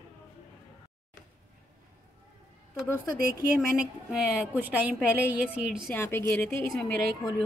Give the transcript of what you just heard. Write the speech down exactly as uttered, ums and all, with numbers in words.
तो दोस्तों देखिए, मैंने कुछ टाइम पहले ये सीड्स यहाँ पे घेरे थे, इसमें मेरा एक होली।